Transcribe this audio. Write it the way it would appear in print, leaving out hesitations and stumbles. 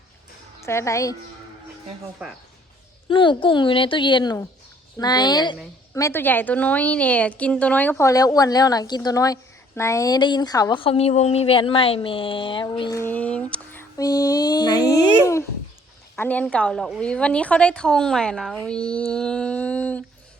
ใส่อะไร ให้ของฝาก หนูกุ้งอยู่ในตู้เย็นหนู ไหน ตัวใหญ่ไหม แม่ตัวใหญ่ตัวน้อยนี่เนี่ยกินตัวน้อยก็พอแล้วอ้วนแล้วนะกินตัวน้อย ไหนได้ยินข่าวว่าเขามีวงมีแหวนใหม่แหมอุ้ยอุ้ย ไหน อันนี้อันเก่าเหรออุ้ยวันนี้เขาได้ทองใหม่นะอุ้ย